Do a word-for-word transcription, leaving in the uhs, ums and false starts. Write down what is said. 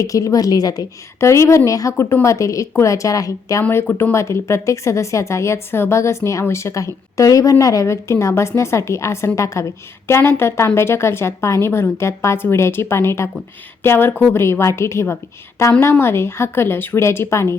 देखील भरली जाते. तळी भरणे हा कुटुंबातील एक कुळाचार आहे. त्यामुळे कुटुंबातील प्रत्येक सदस्याचा यात सहभाग असणे आवश्यक आहे. तळी भरणाऱ्या व्यक्तींना बसण्यासाठी आसन टाकावे. त्यानंतर तांब्याच्या कलशात पाणी भरून त्यात पाच विड्याची पाने टाकून त्यावर खोबरे वाटी ठेवावी. तामणामध्ये हा कलश, विड्याची पाने.